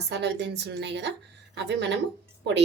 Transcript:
మసాలా దినుసులు ఉన్నాయి కదా, అవి మనము పొడి.